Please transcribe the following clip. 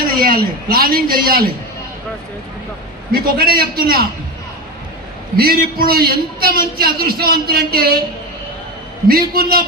చేయాలి, ప్లానింగ్ చేయాలి. మీకు ఒకటే చెప్తున్నా, మీరిప్పుడు ఎంత మంచి అదృష్టవంతులంటే మీకున్న.